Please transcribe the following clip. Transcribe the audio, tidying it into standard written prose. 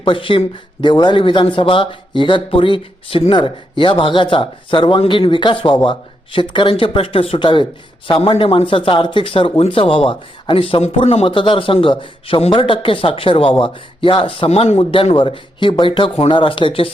पश्चिम, देवळाली विधानसभा, इगतपुरी, सिन्नर या भागाचा सर्वांगीण विकास व्हावा, शेतकऱ्यांचे प्रश्न सुटावेत, सामान्य माणसाचा आर्थिक स्तर उंच व्हावा आणि संपूर्ण मतदारसंघ 100% साक्षर व्हावा, या समान मुद्द्यांवर ही बैठक होणार असल्याचे.